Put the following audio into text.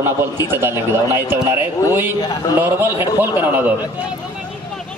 ओना बॉल ती ते दाल किदा ओना इते ओना रे कोई नॉर्मल हेडफोन कना ओना दो।